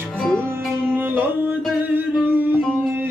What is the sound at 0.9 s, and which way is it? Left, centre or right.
Music, right.